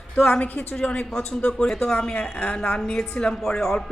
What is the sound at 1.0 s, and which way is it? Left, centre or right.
A woman's voice, centre.